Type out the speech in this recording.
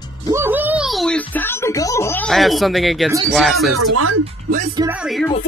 Woohoo! It's time to go home! I have something against glasses. Job, everyone. Let's get out of here before.